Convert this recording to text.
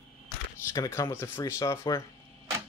It's going to come with the free software.